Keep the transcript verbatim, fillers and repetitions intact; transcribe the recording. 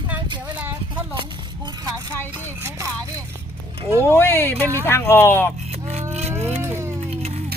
ทางเสียเวลาถ้าหลงภูผาชัยดิภูผาดิ โอ้ย ไม่มีทางออก เออ